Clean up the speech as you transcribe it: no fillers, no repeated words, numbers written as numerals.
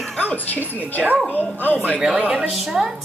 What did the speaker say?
Oh, it's chasing a jackal. Oh my gosh. Really give a shit?